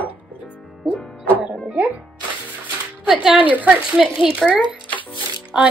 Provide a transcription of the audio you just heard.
Ooh, put that over here. Put down your parchment paper on